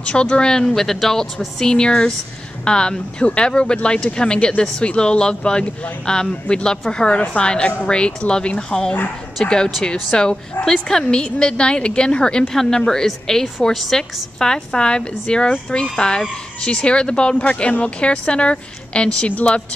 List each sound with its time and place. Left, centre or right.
0.0 s speech: left
0.7 s a woman's voice: centre; by 19.3 s left